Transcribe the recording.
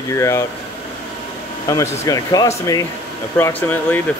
Figure out how much it's going to cost me approximately to